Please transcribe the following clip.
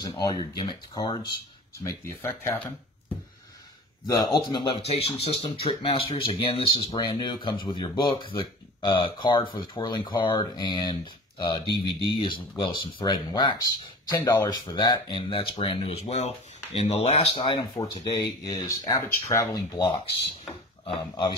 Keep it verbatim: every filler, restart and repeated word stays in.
And all your gimmicked cards to make the effect happen. The Ultimate Levitation System, Trickmasters. Again, this is brand new. Comes with your book, the uh, card for the twirling card, and uh, D V D, as well as some thread and wax. ten dollars for that, and that's brand new as well. And the last item for today is Abbott's Traveling Blocks. Um, obviously,